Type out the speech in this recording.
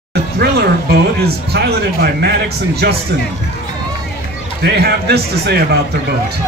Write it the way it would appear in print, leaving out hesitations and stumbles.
The Thriller boat is piloted by Maddox and Justin. They have this to say about their boat.